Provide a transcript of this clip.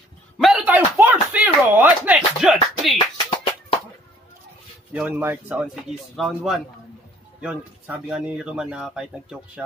Meron tayong 4-0 at next judge, please. Yon, Mark sa 11 G's. Round 1. Yon, sabi nga ni Roman na kahit nag-choke siya,